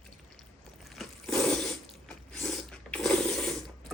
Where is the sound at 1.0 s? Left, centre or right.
Centre.